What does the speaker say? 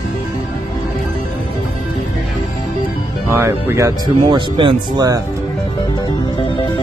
All right, we got two more spins left.